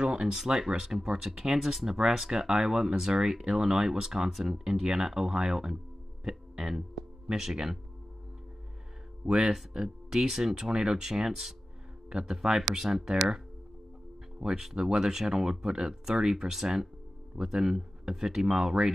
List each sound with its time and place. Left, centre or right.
0.0 s a sound: right
0.3 s speech: centre
9.2 s speech: centre
14.4 s speech: centre